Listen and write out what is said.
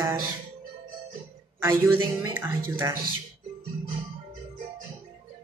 Ayúdenme a ayudar.